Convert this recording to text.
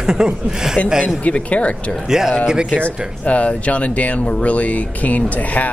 room. And give it character. Yeah, and give it character. John and Dan were really keen to have.